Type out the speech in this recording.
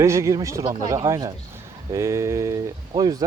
Reji girmiştir Mutlaka onlara, aynen. O yüzden.